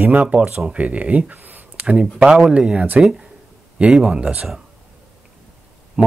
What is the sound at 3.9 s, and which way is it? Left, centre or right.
Speech, centre.